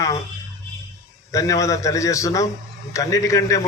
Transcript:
ధన్యవాదాలు తెలియజేస్తున్నాం. ఇంకన్నిటికంటే.